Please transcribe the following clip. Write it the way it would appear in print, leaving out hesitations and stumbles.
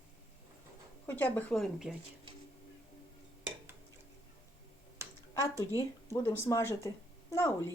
Хоча б хвилин 5. А тоді будемо смажити на олії.